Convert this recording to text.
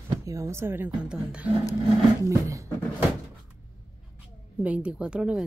Y vamos a ver en cuánto anda. Miren. 24.99.